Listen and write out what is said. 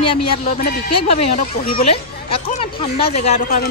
আমি ইয়াত লৈ মানে বিশেষভাৱে সিহঁতক পঢ়িবলৈ অকণমান ঠাণ্ডা জেগা এডোখৰ আমি।